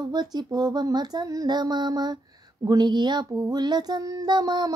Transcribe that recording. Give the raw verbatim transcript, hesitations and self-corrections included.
వచ్చి పోవమ్మ చందమామ, గుణిగి ఆ పువ్వుల చందమామ.